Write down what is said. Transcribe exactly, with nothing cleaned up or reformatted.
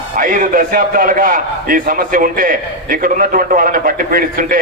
ఐదు దశాబ్దాలుగా ఈ సమస్య ఉంటే ఇక్కడ ఉన్నటువంటి వాళ్ళని పట్టి పీడిస్తుంటే.